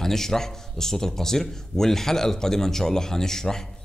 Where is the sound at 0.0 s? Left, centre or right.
Centre.